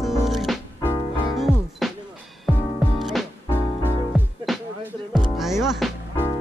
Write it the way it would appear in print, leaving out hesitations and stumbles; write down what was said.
2, 3. Move. Aywa.